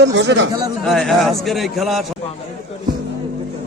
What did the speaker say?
হ্যাঁ, আজকের এই খেলা।